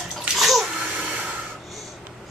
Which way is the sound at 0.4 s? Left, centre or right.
Centre.